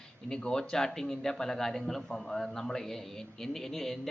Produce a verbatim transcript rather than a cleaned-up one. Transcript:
ഇനി ഗോ ചാർട്ടിങ്ങിന്റെ പല കാര്യങ്ങളും നമ്മൾ എന്റെ.